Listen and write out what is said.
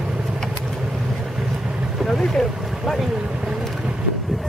Lami kay.